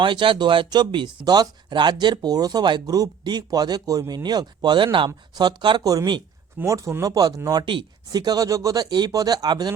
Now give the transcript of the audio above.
9/4/2024। 10, রাজ্যের পৌরসভায় group D পদে কর্মী নিয়োগ। পদের নাম সৎকার কর্মী। মোট শূন্যপদ 9টি। শিক্ষাগত যোগ্যতা, এই পদে আবেদন।